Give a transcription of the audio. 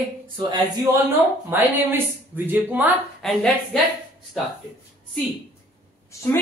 So as you all know, my name is Vijay Kumar and let's get started. See, Schmitt